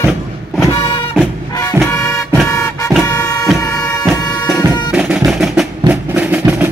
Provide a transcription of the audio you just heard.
(no speech)